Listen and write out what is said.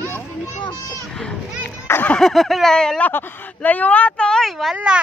Layo, layo ato oy, wala.